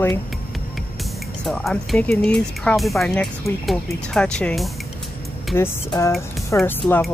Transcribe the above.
So I'm thinking these probably by next week will be touching this first level.